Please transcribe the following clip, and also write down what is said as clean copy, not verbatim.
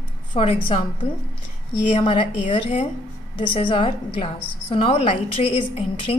For example, ये हमारा air है, this is our glass. So now light ray is entering.